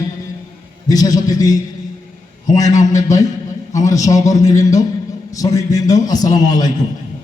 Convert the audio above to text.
বিশেষ অতিথি হুমায়ুন আহমেদ ভাই, আমার সহকর্মীবৃন্দ, শ্রমিকবৃন্দ, আসসালামু আলাইকুম।